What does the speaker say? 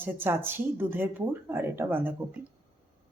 চাছি দুধের পুর, আর এটা বাঁধাকপি।